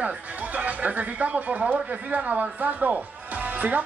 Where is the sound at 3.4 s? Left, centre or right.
Right.